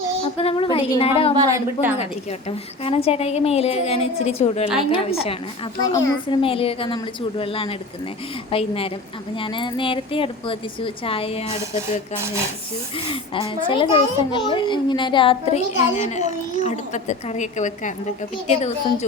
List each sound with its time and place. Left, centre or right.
0.3 s a child's voice: left
1.4 s a woman's voice: centre
2.8 s a child's voice: left
12.1 s a woman's voice: centre
13.1 s a child's voice: centre